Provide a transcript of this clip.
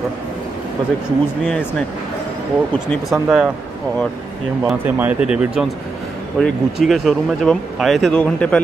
बस एक शूज़ लिए हैं इसने और कुछ नहीं पसंद आया। और ये हम वहाँ से हम आए थे डेविड जॉन्स, और ये गुच्ची के शोरूम में जब हम आए थे 2 घंटे पहले।